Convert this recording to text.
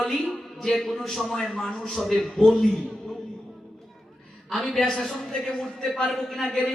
যে কোনো সময় মানুষ হবে বলি। আমি ব্যাসাসন থেকে উঠতে পারবো কিনা।